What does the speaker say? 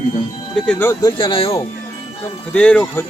이렇게 넓잖아요. 그럼 그대로.